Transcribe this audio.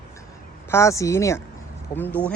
ภาษีเนี่ย ผมดูให้